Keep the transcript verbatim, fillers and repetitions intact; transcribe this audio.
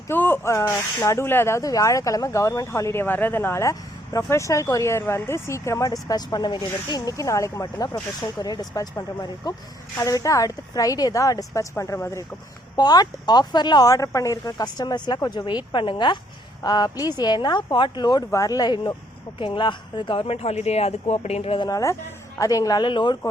நடுவில், அதாவது வியாழக்கிழமை கவர்மெண்ட் ஹாலிடே வர்றதுனால ப்ரொஃபஷனல் கொரியர் வந்து சீக்கிரமாக டிஸ்பேச் பண்ண வேண்டியது இருக்குது. இன்றைக்கி நாளைக்கு மட்டும்தான் professional courier dispatch பண்ணுற மாதிரி இருக்கும். அதை விட்டு அடுத்து ஃப்ரைடே தான் டிஸ்பேச் பண்ணுற மாதிரி இருக்கும். பாட் ஆஃபரில் ஆர்டர் பண்ணியிருக்கிற கஸ்டமர்ஸ்லாம் கொஞ்சம் வெயிட் பண்ணுங்கள் ப்ளீஸ். ஏன்னா பாட் லோட் வரல இன்னும், ஓகேங்களா? அது கவர்மெண்ட் ஹாலிடே அதுக்கும் அப்படின்றதுனால அது எங்களால் லோட்.